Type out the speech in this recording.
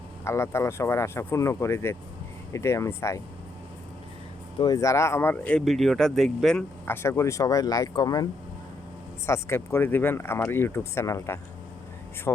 আল্লাহ তাআলা সবার আশা পূর্ণ করে দেখ, এটাই আমি চাই। তো যারা আমার এই ভিডিওটা দেখবেন, আশা করি সবাই like, comment, subscribe করে দিবেন আমার ইউটিউব চ্যানেলটা।